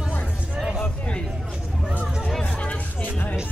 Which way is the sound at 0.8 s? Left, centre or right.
Left.